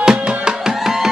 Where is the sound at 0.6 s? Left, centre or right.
Centre.